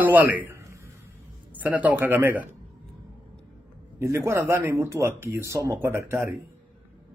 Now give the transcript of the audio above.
Khalwale, seneta wa Kakamega. Nilikuwa nadhani mtu akisoma kwa daktari.